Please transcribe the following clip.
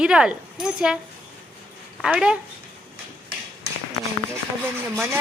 હિરલ, શું છે? આવડે? રેખાબેન કે મને.